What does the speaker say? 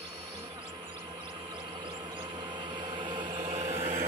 No.